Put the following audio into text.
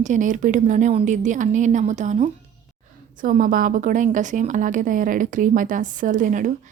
నేర్పించడంలోనే ఉండిద్ది అని నేను నమ్ముతాను. సో మా బాబు కూడా ఇంకా సేమ్ అలాగే తయారయ్యాడు. క్రీమ్ అయితే అస్సలు తినడు.